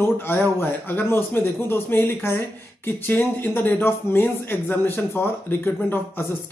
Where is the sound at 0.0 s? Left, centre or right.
Left.